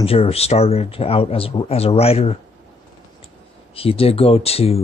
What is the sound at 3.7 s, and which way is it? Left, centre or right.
Speech, left.